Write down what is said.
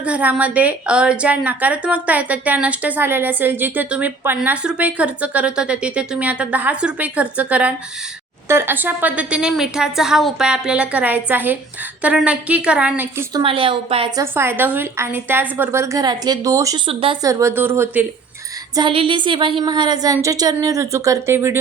घरामध्ये ज्या नकारात्मकता आहेत तर त्या नष्ट झालेल्या असेल. जिथे तुम्ही 50 रुपये खर्च करत होते तिथे तुम्ही आता 10च रुपये खर्च कराल. तर अशा पद्धतीने मिठाचा हा उपाय आपल्याला करायचा आहे. तर नक्की करा, नक्कीच तुम्हाला या उपायाचा फायदा होईल आणि त्याचबरोबर घरातले दोषसुद्धा सर्व दूर होतील. झालेली सेवा ही महाराजांच्या चरणी रुजू करते. व्हिडिओ.